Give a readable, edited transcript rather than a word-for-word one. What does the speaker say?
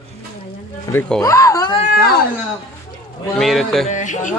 Rico. Mire usted.